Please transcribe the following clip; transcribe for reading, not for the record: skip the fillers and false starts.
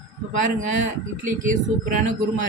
இப்போ பாருங்கள், இட்லிக்கு சூப்பரான குருமா.